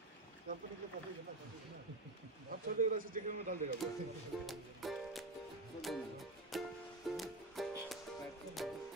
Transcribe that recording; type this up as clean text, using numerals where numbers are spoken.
आप छोड़ देगा, चिकन में डाल देगा।